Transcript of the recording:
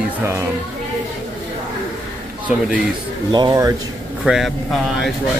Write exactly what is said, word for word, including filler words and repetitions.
Um, some of these large crab pies right